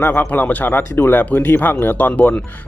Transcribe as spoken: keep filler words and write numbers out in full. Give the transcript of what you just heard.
น้าพรรคพลังประชารัฐที่ดูแลพื้นที่ภาคเหนือตอนบน